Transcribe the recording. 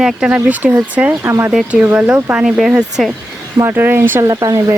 একটানা বৃষ্টি হচ্ছে, আমাদের টিউবওয়েলেও পানি বের হচ্ছে, মোটরে ইনশাল্লাহ পানি বের।